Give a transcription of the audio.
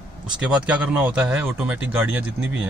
उसके बाद क्या करना होता है, ऑटोमेटिक गाड़ियाँ जितनी भी हैं।